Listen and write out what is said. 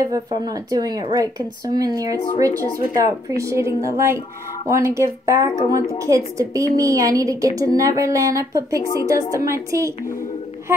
If I'm not doing it right, consuming the earth's riches without appreciating the light. I want to give back. I want the kids to be me. I need to get to Neverland. I put pixie dust in my tea.